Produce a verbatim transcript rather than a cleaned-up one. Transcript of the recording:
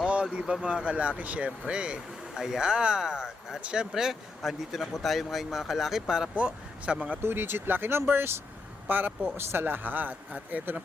All, di ba mga kalaki? Syempre. Ayan. At syempre, andito na po tayo ngayon mga kalaki para po sa mga two-digit lucky numbers para po sa lahat. At eto na.